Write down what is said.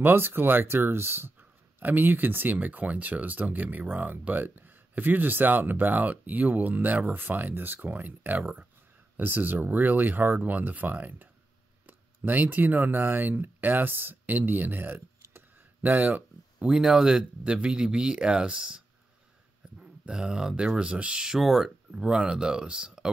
Most collectors, I mean, you can see them at coin shows, don't get me wrong, but if you're just out and about, you will never find this coin, ever. This is a really hard one to find. 1909 S Indianhead. Now, we know that the VDB S, there was a short run of those.